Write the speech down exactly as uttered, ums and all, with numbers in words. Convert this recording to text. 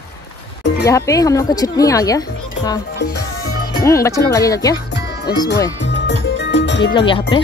यहाँ पे हम लोग का चटनी आ गया। हाँ हम्म, बच्चा लोग लगेगा क्या उस वो है ये लोग यहाँ पे।